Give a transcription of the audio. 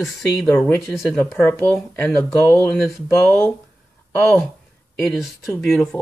See the richness in the purple and the gold in this bowl. Oh, it is too beautiful.